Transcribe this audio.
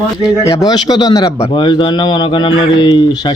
বয়স কত আপনার আব্বার? বয়স ধরেন না মনে করেন আপনার এই 60।